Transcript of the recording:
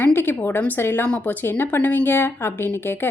ஆன்ட்டிக்கு இப்போ உடம்பு சரியில்லாமல் போச்சு, என்ன பண்ணுவீங்க அப்படின்னு கேட்க,